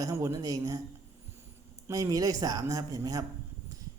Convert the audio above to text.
ข้างบนนั่นเองนะฮะ ไม่มีเลข 3 นะครับ เห็นไหมครับ